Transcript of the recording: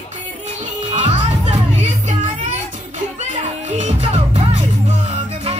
Awesome, you got it. Keep it up. Keep go right.